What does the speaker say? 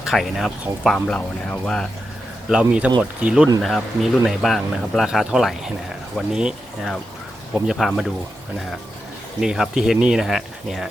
ไข่นะครับของฟาร์มเรานะครับว่า เรามีทั้งหมดกี่รุ่นนะครับ มีรุ่นไหนบ้างนะครับ ราคาเท่าไหร่นะฮะวันนี้นะครับผมจะพามาดูนะฮะ นี่ครับที่เห็นนี่นะฮะนี่ฮะ